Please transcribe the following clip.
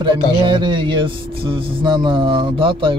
Premiery jest znana data.